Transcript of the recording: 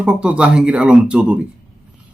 Bhakta Jahangir Alam Chowdhury.